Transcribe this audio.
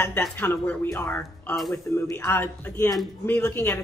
That's kind of where we are with the movie. Again, me looking at it.